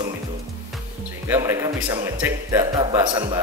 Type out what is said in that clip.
Itu. Sehingga mereka bisa mengecek data bahasan.